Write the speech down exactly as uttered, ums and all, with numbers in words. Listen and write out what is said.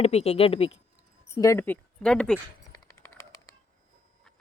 గడ్డి పీకే, గడ్డి పీకే, గడ్డి పీక్, గడ్డి పీక్.